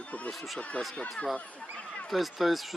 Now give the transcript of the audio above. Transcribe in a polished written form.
Po prostu siatkarska trwa. To jest.